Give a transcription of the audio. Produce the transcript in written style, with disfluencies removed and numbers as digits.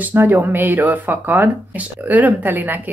És nagyon mélyről fakad, és örömtelinek.